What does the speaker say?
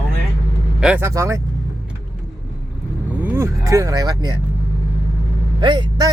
เออซับสองเลย อู้เครื่องอะไรวะเนี่ย เฮ้ยเต้ย